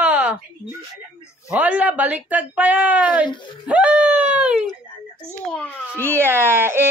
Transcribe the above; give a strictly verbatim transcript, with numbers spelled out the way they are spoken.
Hola, baliktad pa yan. Hi! Yeah. Yeah.